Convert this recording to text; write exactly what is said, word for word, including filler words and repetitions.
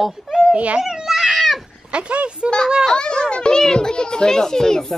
Yeah. Okay, send the lap. Here, look at the fishies.